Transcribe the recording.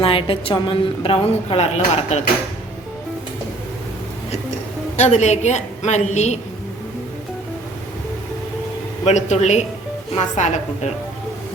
നന്നായിട്ട് ബ്രൗൺ കളറിൽ വറുത്തെടുക്കണം. അതിലേക്ക് മല്ലി, വെളുത്തുള്ളി, മസാലക്കൂട്ടുകൾ.